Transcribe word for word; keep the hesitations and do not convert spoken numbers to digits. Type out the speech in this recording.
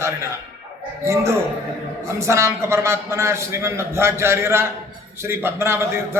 ಸಾಲಿನ ಇಂದು ಹಂಸನಾಮಕ ಪರಮಾತ್ಮನ ಶ್ರೀಮನ್ ಮಧ್ವಾಚಾರ್ಯರ ಶ್ರೀ ಪದ್ಮನಾಭ ತೀರ್ಥ.